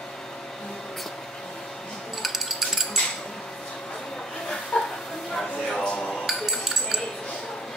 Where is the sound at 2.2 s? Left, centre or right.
Centre.